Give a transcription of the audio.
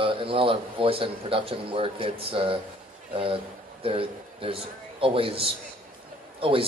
In all our voice and production work, it's there's always